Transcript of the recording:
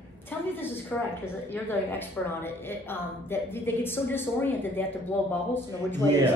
Tell me if this is correct, because you're the expert on it. That they get so disoriented they have to blow bubbles. You know, which way is